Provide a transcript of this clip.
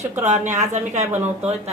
शुक्रवार आणि आज आम्ही काय बनवतोय? तर